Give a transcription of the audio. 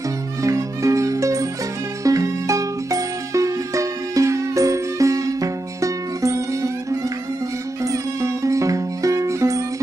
(no speech)